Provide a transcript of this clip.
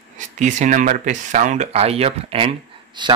तीसरे नंबर पे sound IF and.